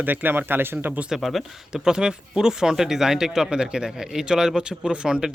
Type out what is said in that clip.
দেখলে আমার কালেকশনটা বুঝতে পারবেন। তো প্রথমে পুরো ফ্রন্টের ডিজাইনটা একটু আপনাদেরকে দেখায়। এই চলে আসবে হচ্ছে পুরো ফ্রন্টের।